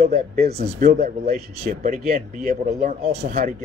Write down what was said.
Build that business, build that relationship. But again, be able to learn also how to get